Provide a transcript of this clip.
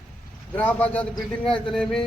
గ్రామ పంచాయతీ బిల్డింగ్ అయితేనేమి.